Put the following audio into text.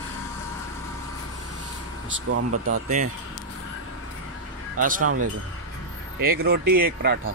इसको हम बताते हैं। अस्सलाम वालेकुम। एक रोटी एक पराठा।